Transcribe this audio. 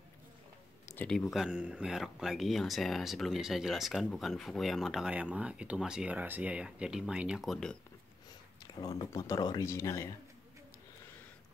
Jadi bukan merek lagi yang sebelumnya saya jelaskan, bukan Fukuyama Takayama, itu masih rahasia ya. Jadi mainnya kode. Kalau untuk motor original ya.